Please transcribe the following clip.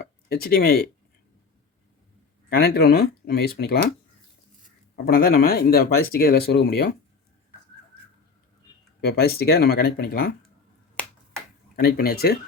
HDMI connector ஒன்று நம்ம use பண்ணிக்கலாம். அப்படின்னா தான் நம்ம இந்த ஃபயர் ஸ்டிக்கை இதில் சொருக முடியும். இப்போ ஃபயர் ஸ்டிக்கை நம்ம கனெக்ட் பண்ணிக்கலாம். கனெக்ட் பண்ணியாச்சு.